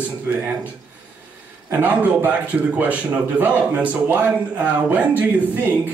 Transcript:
Listen to the end. And I'll go back to the question of development. So when do you think